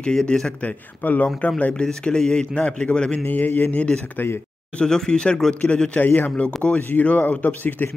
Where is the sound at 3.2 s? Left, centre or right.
Left.